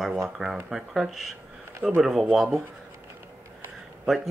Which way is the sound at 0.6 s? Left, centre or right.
Centre.